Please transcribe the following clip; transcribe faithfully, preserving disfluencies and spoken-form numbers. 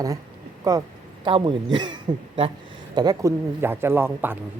นะ ก็ เก้าหมื่น นะ แต่ถ้าคุณอยากจะลองปั่น